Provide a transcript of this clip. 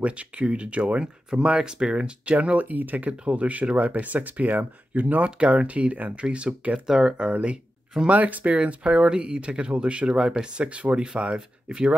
Which queue to join. From my experience, general eTicket holders should arrive by 6 p.m. You're not guaranteed entry, so get there early. From my experience, priority eTicket holders should arrive by 6:45. If you